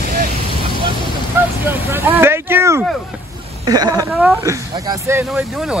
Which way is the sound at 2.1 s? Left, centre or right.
Centre.